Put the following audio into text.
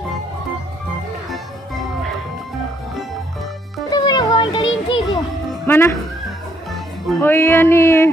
Itu punya pohon kelinci dia. Mana? Oh iya nih.